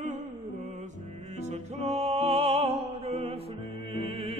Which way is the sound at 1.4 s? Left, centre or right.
Right.